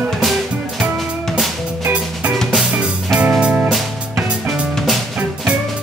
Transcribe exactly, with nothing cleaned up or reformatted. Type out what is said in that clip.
(no speech)